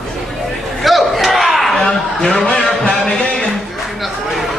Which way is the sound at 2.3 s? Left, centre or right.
Left.